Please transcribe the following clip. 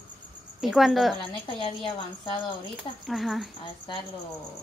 Y cuando como la NECA ya había avanzado ahorita a estarlo.